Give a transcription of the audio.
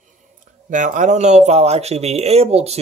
Now, I don't know if I'll actually be able to.